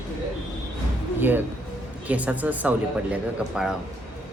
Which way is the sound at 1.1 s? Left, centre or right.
Centre.